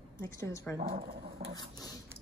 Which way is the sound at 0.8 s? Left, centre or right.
Right.